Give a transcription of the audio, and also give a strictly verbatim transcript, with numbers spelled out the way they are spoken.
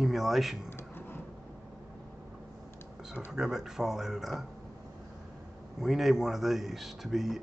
Accumulation. So if I go back to file editor, we need one of these to be